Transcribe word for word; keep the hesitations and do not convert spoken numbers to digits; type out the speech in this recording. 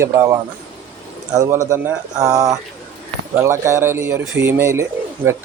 പ്രാവാണ്. അതുപോലെ തന്നെ വെള്ളക്കയറയിൽ ഈ ഒരു ഫീമെയിൽ വെട്ട്.